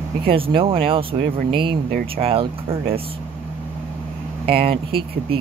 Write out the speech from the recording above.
Because no one else would ever name their child Curtis. And he could be